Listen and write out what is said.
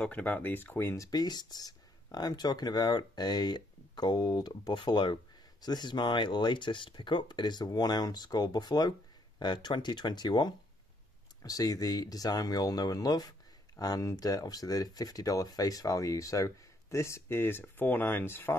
Talking about these Queen's Beasts, I'm talking about a gold buffalo. So this is my latest pickup. It is the 1 ounce gold buffalo, 2021. See the design we all know and love, and obviously the $50 face value. So this is 4 nines 5.